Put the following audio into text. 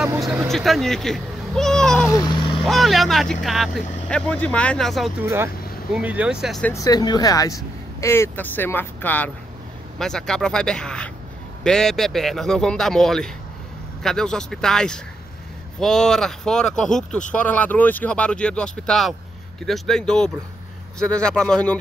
A música do Titanic. Oh, Leonardo DiCaprio. É bom demais nas alturas, ó. R$ 1.066.000. Eita, semáforo caro. Mas a cabra vai berrar. Bé, bé, bé. Nós não vamos dar mole. Cadê os hospitais? Fora, fora corruptos, fora ladrões que roubaram o dinheiro do hospital. Que Deus te dê em dobro. Você deseja para nós em nome